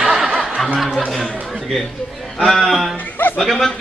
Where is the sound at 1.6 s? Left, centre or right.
Centre.